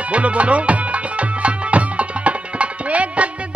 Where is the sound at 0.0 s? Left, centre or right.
Right.